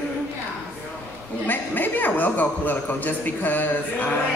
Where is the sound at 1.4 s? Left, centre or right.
Left.